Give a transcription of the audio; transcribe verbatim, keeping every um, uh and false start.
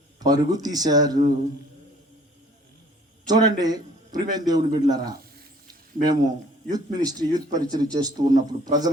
పరుగు తీశారు. చూడండి ప్రియమైన దేవుని బిడ్డలారా, మేము youth ministry, youth పరిచర్య చేస్తూ ఉన్నప్పుడు ప్రజలు.